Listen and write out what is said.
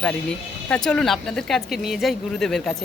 পারিনি। তা চলুন আপনাদেরকে আজকে নিয়ে যাই গুরুদেবের কাছে।